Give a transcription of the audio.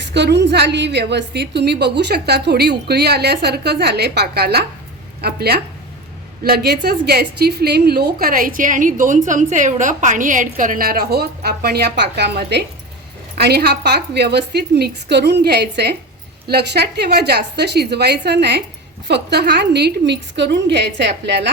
करून झाली व्यवस्थित. तुम्ही बघू शकता थोडी उकळी आल्यासारखं झालंय पाकाला आपल्या. लगेचच गॅसची फ्लेम लो करायची आणि 2 चमचे एवढं पाणी ॲड करणार आहोत आपण या पाकामध्ये आणि हा पाक व्यवस्थित मिक्स करून घ्यायचा आहे. लक्षात ठेवा, जास्त शिजवायचं नाही, फक्त हा नीट मिक्स करून घ्यायचा आहे आपल्याला.